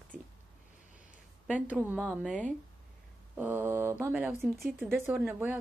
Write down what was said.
Pentru mame, mamele au simțit deseori nevoia.